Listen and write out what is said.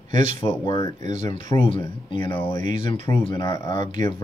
His footwork is improving. You know, he's improving. I'll give